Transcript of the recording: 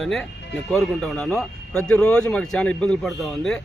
నేను కోరుకుంటా ఉన్నాను. ప్రతిరోజు మాకు చాలా ఇబ్బందులు పడుతూ ఉంది.